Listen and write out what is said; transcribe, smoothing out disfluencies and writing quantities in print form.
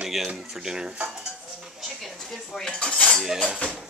Again for dinner. Chicken's good for you. Yeah.